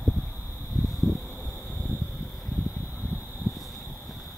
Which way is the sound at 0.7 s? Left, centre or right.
Centre.